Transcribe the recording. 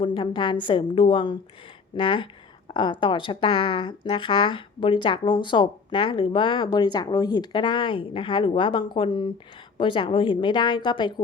ญทำทานเสริมดวง นะ ต่อชะตานะคะ บริจาคโลงศพนะหรือว่าบริจาคโลหิตก็ได้นะคะ หรือว่าบางคน บริจาคโลหิตไม่ได้ก็ไป